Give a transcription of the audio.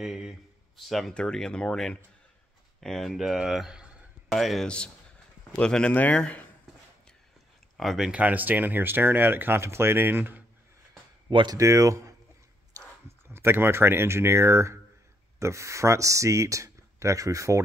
7:30 in the morning, and I is living in there. I've been kind of standing here staring at it, contemplating what to do. I think I'm going to try to engineer the front seat to actually fold.